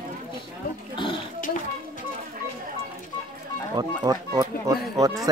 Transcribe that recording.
Ot, ot, ot, ot, ot.